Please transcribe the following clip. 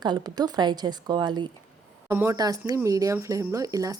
కలుపుతూ ఫ్రై చేసుకోవాలి. టమోటాస్ని మీడియం ఫ్లేమ్లో ఇలా.